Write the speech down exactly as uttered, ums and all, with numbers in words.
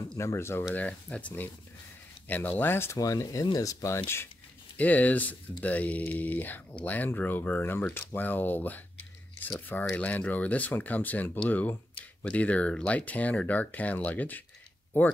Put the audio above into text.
Numbers over there. That's neat. And the last one in this bunch is the Land Rover number twelve Safari Land Rover. This one comes in blue with either light tan or dark tan luggage, or